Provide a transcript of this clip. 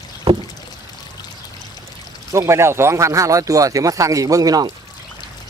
ลงไปแล้ว2,500ตัวเสียมาทางอีกเบิ้งพี่น้อง